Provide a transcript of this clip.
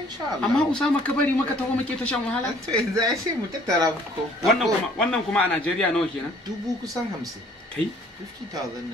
Insha Allah. Amma Usama, ka bari maka taho muke ta shan wahala. To yanzu ai sai mu tattara ko. Wannan kuma a Najeriya nawa kenan? Dubu kusan 50. Kai. 50,000.